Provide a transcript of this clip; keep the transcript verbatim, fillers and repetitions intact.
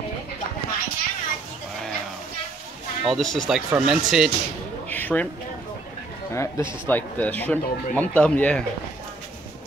Wow. Oh, this is like fermented shrimp. All right, this is like the shrimp mắm tôm, yeah.